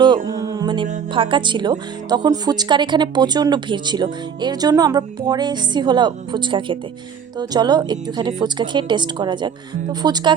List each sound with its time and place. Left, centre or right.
0.3 s music: centre
0.9 s speech: right